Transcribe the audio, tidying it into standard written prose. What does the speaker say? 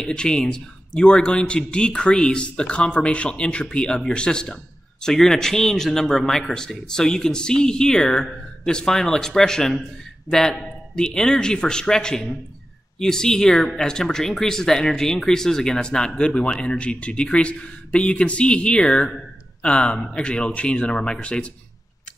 Chains, you are going to decrease the conformational entropy of your system. So you're going to change the number of microstates. So you can see here, this final expression, that the energy for stretching, you see here, as temperature increases, that energy increases. Again, that's not good. We want energy to decrease. But you can see here, actually it'll change the number of microstates.